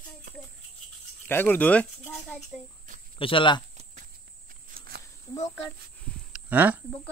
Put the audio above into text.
काय करतोय? कशाला? बोकड. हा.